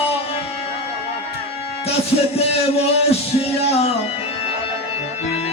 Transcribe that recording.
কাছে বসিয়া।